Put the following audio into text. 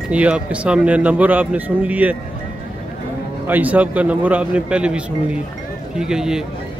ये आपके सामने नंबर आपने सुन लिया है, भाई साहब का नंबर आपने पहले भी सुन लिया, ठीक है। ये।